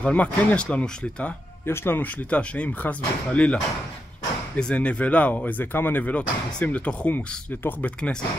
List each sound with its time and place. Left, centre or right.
0.0 s speech: left
1.7 s speech: left
2.3 s speech: centre
4.6 s speech: centre
7.2 s speech: left